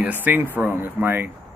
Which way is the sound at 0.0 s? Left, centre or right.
Right.